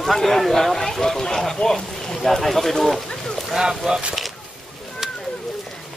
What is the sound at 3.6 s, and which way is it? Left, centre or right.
Speech, centre.